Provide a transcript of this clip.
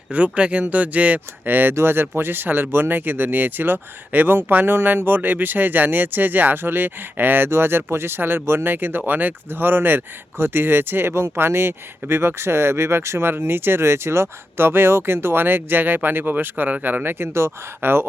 রূপটা কিন্তু যে 2025 সালের বন্যায় কিন্তু নিয়েছিল। এবং পানি উন্নয়ন বোর্ড এ বিষয়ে জানিয়েছে যে আসলে 2025 সালের বন্যায় কিন্তু অনেক ধরনের ক্ষতি হয়েছে এবং পানি বিভাগ সীমার নিচে রয়েছিল, তবেও কিন্তু অনেক জায়গায় পানি প্রবেশ করার কারণে কিন্তু।